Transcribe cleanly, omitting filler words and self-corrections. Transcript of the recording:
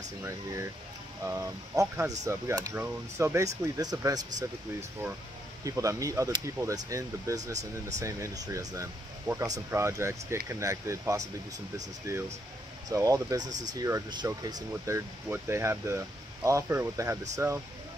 Right here, all kinds of stuff. We got drones. So basically, this event specifically is for people to meet other people that's in the business and in the same industry as them, work on some projects, get connected, possibly do some business deals. So all the businesses here are just showcasing what they have to offer, what they have to sell.